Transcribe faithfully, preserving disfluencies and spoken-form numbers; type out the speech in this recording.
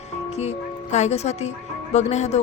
की काय गं स्वाती, बघ ना ह्या.